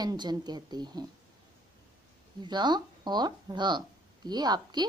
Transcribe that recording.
व्यंजन कहते हैं। र और ढ़ ये आपके।